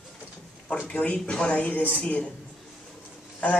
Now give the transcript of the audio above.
Porque oí por ahí decir, cada